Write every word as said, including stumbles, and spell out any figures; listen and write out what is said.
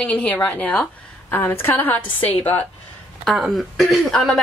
In here right now. Um, it's kind of hard to see, but um, I'm about